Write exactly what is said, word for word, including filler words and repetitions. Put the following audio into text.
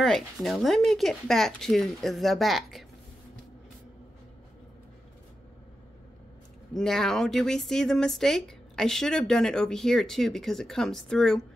All right, now let me get back to the back. Now, do we see the mistake? I should have done it over here too because it comes through.